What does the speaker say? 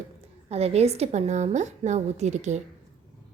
அதை வேஸ்ட்டு பண்ணாமல் நான் ஊற்றிருக்கேன்.